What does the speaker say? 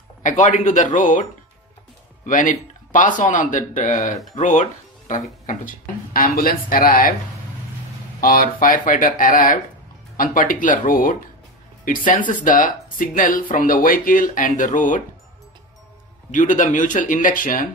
According to the road, when it pass on the road, traffic control, ambulance arrived or firefighter arrived on particular road, it senses the signal from the vehicle and the road. Due to the mutual induction.